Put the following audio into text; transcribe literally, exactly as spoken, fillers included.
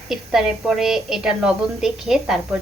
ইফতারের পরে এটা লবণ দেখে তারপর।